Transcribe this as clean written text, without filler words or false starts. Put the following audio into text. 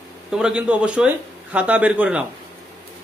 তোমরা কিন্তু অবশ্যই খাতা বের করে নাও।